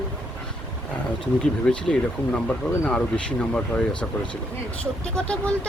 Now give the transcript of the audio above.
তুমি কি ভেবেছিলে এরকম নাম্বার পাবে, না আরও বেশি নাম্বার পাবে আশা করেছিলে? সত্যি কথা বলতে।